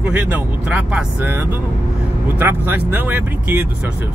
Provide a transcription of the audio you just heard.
Correr não, ultrapassando. Ultrapassagem não é brinquedo, senhor.